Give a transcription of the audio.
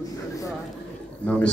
Non, mais.